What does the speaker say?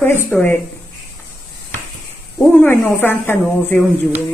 Questo è 1,99 ognuno.